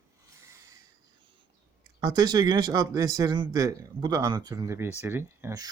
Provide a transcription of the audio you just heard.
Ateş ve Güneş adlı eserinde de bu da anı türünde bir eseri. Yani.